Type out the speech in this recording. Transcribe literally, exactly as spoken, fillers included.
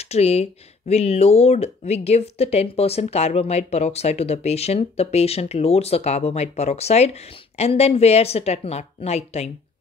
Tray, we load, we give the ten percent carbamide peroxide to the patient. The patient loads the carbamide peroxide and then wears it at night time.